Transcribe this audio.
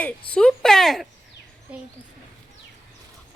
Super.